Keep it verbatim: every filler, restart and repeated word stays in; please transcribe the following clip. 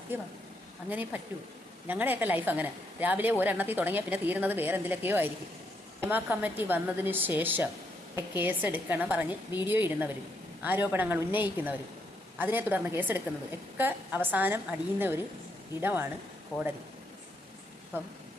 സത്യമാണ്, അങ്ങനെ പറ്റൂ. ഞങ്ങളുടെയൊക്കെ ലൈഫ് അങ്ങനെ. രാവിലെ ഒരെണ്ണത്തിൽ തുടങ്ങിയാൽ പിന്നെ തീരുന്നത് വേറെ എന്തിലൊക്കെയോ ആയിരിക്കും. ഹേമ കമ്മിറ്റി വന്നതിന് ശേഷം കേസെടുക്കണം പറഞ്ഞ് വീഡിയോ ഇടുന്നവരും ആരോപണങ്ങൾ ഉന്നയിക്കുന്നവരും അതിനെ തുടർന്ന് കേസെടുക്കുന്നത് ഒക്കെ അവസാനം അടിയുന്ന ഒരു ഇടമാണ് കോടതി. അപ്പം.